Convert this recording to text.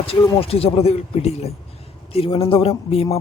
വാച്ചുകൾ മോഷ്ടിച്ച പ്രതികൾ പിടിയിലായി. തിരുവനന്തപുരം.